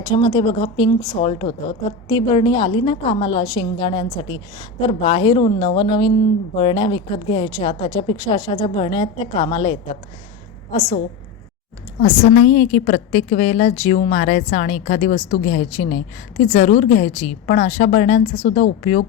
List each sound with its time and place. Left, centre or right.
0.0 s a woman's voice: centre
11.9 s a woman's voice: left